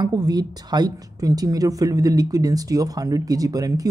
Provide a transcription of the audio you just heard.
Tank of weight height 20 meter filled with a liquid density of 100 kg per m3.